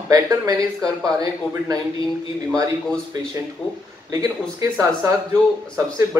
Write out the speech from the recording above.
Better manage कर पा रहे हैं कोविड-19 की बीमारी को, उस पेशेंट को। लेकिन उसके साथ साथ जो सबसे